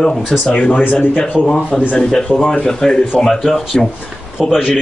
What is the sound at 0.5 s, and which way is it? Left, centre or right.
Speech, left.